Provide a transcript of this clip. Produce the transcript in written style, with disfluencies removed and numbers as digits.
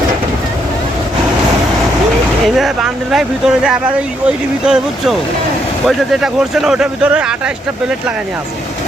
এই যে বান্দিল ভাই ভিতরে যায়, আবার ওইটির ভিতরে বুঝছো, ওইটা যেটা ঘুরছে না ওটার ভিতরে 28টা প্লেট লাগানো আছে।